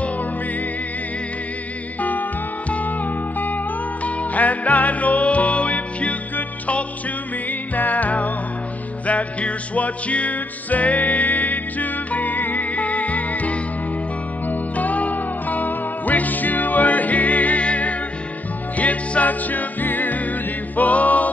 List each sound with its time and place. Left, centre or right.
2.0 s music: left
4.0 s music: left
7.7 s music: left